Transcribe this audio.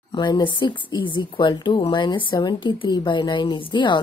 Minus 6 is equal to minus 73 by 9 is the answer.